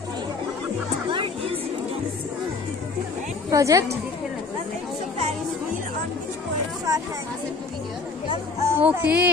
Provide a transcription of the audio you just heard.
Project? It's a Ferris wheel on which poets are hanging. Okay.